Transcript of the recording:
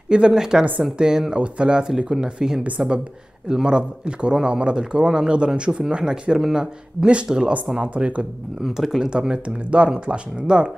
إذا بنحكي عن السنتين أو الثلاث اللي كنا فيهن بسبب المرض الكورونا أو مرض الكورونا، بنقدر نشوف إنه إحنا كثير منا بنشتغل أصلا من طريق الإنترنت من الدار، ما نطلعش من الدار.